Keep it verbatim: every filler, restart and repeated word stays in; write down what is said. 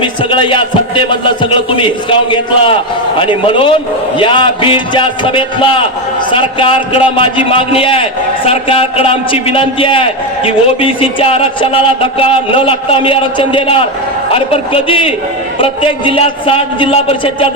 सगळं या सत्तेमधलं सगळं तुम्ही हिसकावून घेतला. आणि म्हणून या बीडच्या सभेतला सरकारकडं माझी मागणी आहे, सरकारकडं आमची विनंती आहे की ओबीसीच्या आरक्षणाला धक्का न लागता आम्ही आरक्षण देणार. अरे पण कधी? प्रत्येक जिल्ह्यात साठ जिल्हा परिषदच्या.